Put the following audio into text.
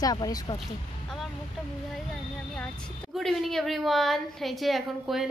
যা পারিস কর তুই। আমার মুখটা বোঝাই যায়নি আমি আছি। Good evening everyone. এই যে এখন কোয়েল।